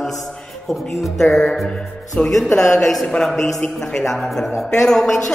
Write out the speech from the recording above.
Is computer. So, yun talaga guys, yung parang basic na kailangan talaga. Pero may